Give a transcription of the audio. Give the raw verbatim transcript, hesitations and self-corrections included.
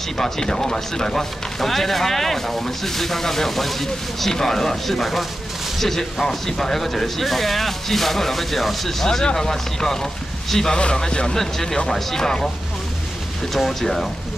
四百四十，我买四百块。用这个哈我们试吃看看没有关系。四百了，四百块，谢谢。哦，四百，还阁一个四百，四百块人欲食哦，试试试看看四百块，四百块人欲食，嫩煎牛排四百块，你做起来哦。